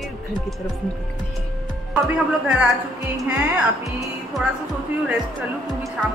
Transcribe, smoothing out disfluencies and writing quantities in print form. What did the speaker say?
घर की तरफ निकलते हैं। अभी हम लोग घर आ चुके हैं। अभी थोड़ा सा सोच रही हूँ रेस्ट कर लूँ क्योंकि शाम।